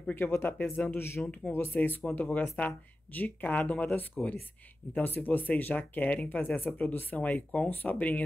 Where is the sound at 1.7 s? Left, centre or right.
Left.